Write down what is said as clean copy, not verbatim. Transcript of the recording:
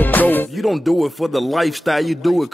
Dope. You don't do it for the lifestyle, you do it.